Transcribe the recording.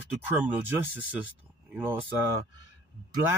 The criminal justice system. You know what I'm saying? Black.